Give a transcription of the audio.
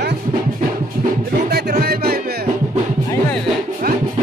ଏବେ ଉଠାଇତେ ରହ, ଆଇବା ଏବେ। ଆଇବା ଏବେ। ହଁ?